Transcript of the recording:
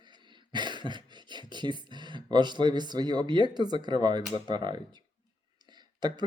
Якісь важливі свої об'єкти закривають, запирають. Так.